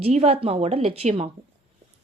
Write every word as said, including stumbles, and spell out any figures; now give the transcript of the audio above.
ஜீவாத்மாவோட லட்சியமாகும்.